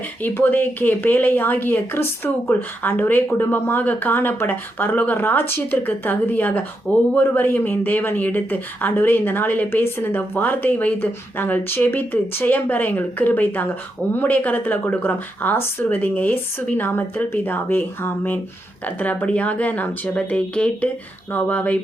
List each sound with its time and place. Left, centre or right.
0.2 s speech: left